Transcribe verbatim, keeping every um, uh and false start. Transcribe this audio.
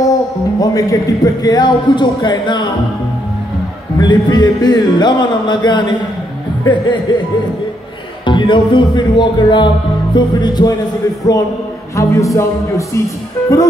Wameketi peke yao, kuja ukae nao, mlipie bill ama namna gani? You know, feel free to walk around, feel free to join us at the front, have yourself your seats. For those